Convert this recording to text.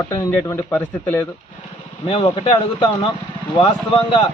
పొట్ట నిండేటువంటి పరిస్థితి లేదు. మేము ఒకటే అడుగుతా ఉన్నాం, వాస్తవంగా.